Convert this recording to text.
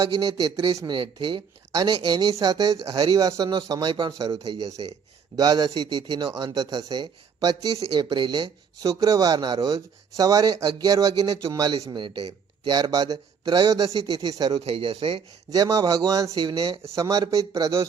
વાગીને 33 મિનિટથી અને એની સાથે જ હરિવાસનનો સમય પણ શરૂ થઈ જશે. દ્વાદશી તિથિનો અંત થશે 25 એપ્રિલે શુક્રવારના રોજ સવારે 11 વાગીને 44 મિનિટે. ત્યારબાદ ત્રયોદશી તિથિ શરૂ થઈ જશે, જેમાં ભગવાન શિવને સમર્પિત પ્રદોષ.